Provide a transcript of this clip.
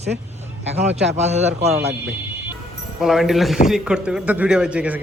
এখনও 4-5 হাজার করা লাগবে। কলা ব্যান্ডির লোক পিকনিক করতে করতে 2টা বেজে গেছে।